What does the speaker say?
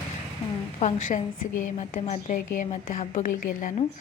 ಫಂಕ್ಷನ್ಸ್ಗೆ ಮತ್ತು ಮದುವೆಗೆ ಮತ್ತು ಹಬ್ಬಗಳಿಗೆಲ್ಲನೂ.